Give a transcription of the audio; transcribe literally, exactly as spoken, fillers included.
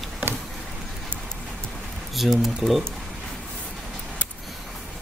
Zoom Club.